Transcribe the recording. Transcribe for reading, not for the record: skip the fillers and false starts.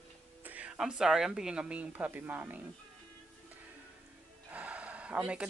I'm sorry, I'm being a mean puppy mommy. I'll make a